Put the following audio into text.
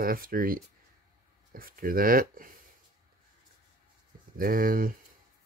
After that, then.